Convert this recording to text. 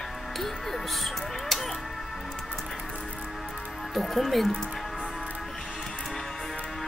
Que isso? Tô com medo.